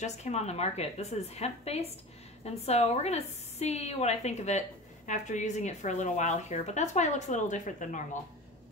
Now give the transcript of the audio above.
Just came on the market. This is hemp-based, and so we're gonna see what I think of it after using it for a little while here, but that's why it looks a little different than normal.